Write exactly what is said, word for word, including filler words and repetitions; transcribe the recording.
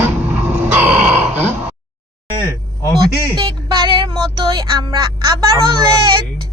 প্রত্যেকবারের মতোই আমরা আবারও লেট।